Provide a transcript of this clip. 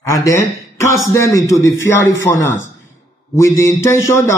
And then cast them into the fiery furnace with the intention that